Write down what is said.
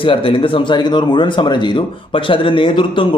തെലുങ്ക് സംസാരിക്കുന്നവർ മുഴുവൻ സമരം ചെയ്തു. പക്ഷെ അതിന് നേതൃത്വം